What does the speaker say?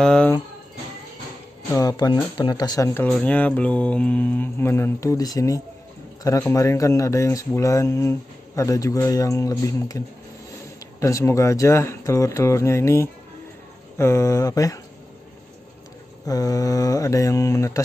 Penetasan telurnya belum menentu di sini karena kemarin kan ada yang sebulan, ada juga yang lebih mungkin. Dan semoga aja telur-telurnya ini ada yang menetas.